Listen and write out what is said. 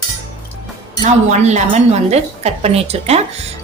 நான் 1 லெமன் வந்து கட் பண்ணி வச்சுருக்கேன்.